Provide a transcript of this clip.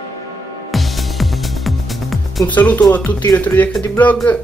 Un saluto a tutti i lettori di HD Blog.